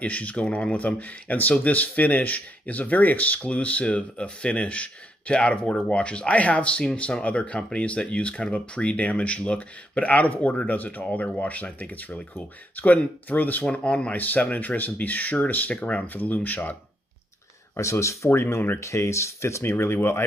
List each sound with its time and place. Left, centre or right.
0.0 s speech: left
14.1 s speech: left
17.7 s speech: left